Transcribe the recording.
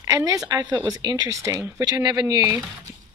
And this I thought was interesting, which I never knew.